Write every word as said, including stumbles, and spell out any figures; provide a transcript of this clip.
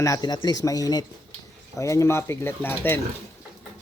Natin at least mainit. O, yan yung mga piglet natin.